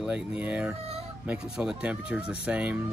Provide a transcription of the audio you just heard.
The air, makes it so the temperature's the same.